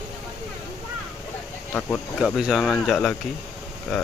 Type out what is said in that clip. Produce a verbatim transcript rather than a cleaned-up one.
Takut gak bisa nanjak lagi.